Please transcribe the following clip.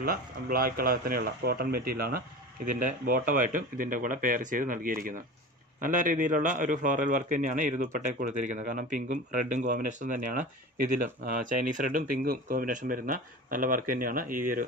Black colour തന്നെയുള്ള cotton മെറ്റീരിയലാണ് ഇതിന്റെ ബോട്ടമായിട്ടും ഇതിന്റെ കൂടെ പെയർ ചെയ്ത് നൽകിയിരിക്കുന്നത്. നല്ല രീതിയിലുള്ള ഒരു ഫ്ലോറൽ വർക്ക് തന്നെയാണ് ഈ ദുപ്പട്ടയിൽ കൊടുത്തിരിക്കുന്നത്. കാരണം പിങ്കും റെഡും കോമ്പിനേഷൻ തന്നെയാണ് ഇതിലും. ചൈനീസ് റെഡും പിങ്കും കോമ്പിനേഷൻ വരുന്ന നല്ല വർക്ക് തന്നെയാണ് ഈ ഒരു.